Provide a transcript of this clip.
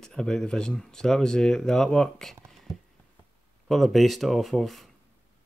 About the vision. So that was the artwork, what they're based it off of.